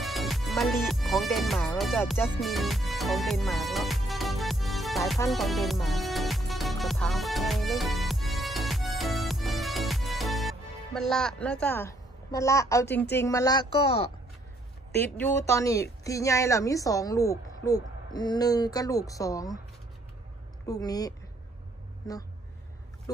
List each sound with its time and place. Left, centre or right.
0.0 s music: centre
11.6 s a woman's voice: centre
15.1 s a woman's voice: centre
20.6 s a woman's voice: centre
23.1 s a woman's voice: centre